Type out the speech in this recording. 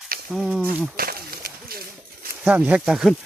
อ๋อ สามแยกตาขึ้น